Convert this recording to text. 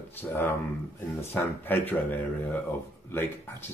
In the San Pedro area of Lake.